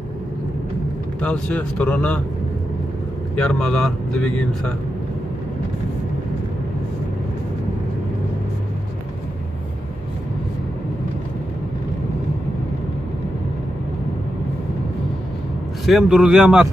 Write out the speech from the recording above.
Дальше в сторону Ярмазар двигаемся. Всем друзьям.